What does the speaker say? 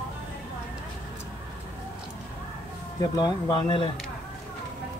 เรียบร้อยวางได้เลย